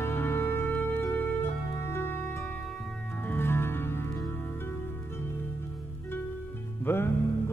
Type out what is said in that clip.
Vengo.